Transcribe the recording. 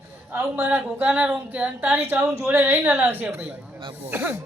આવું મારા ગોગાના રોમ કે અને તારી ચાઉન જોડે રહીને લાવશે ભાઈ.